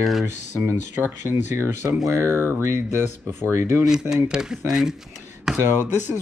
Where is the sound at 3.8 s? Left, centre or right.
Centre.